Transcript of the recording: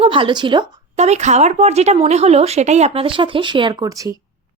ভালো ছিল। তবে খাওয়ার পর যেটা মনে হলো সেটাই আপনাদের সাথে শেয়ার করছি।